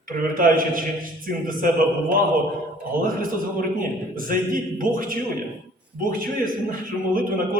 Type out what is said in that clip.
Привертаючи цим до себе увагу. Але Христос говорить: ні, зайдіть, Бог чує. Бог чує нашу молитву на.